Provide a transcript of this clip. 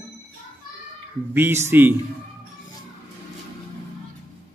BC।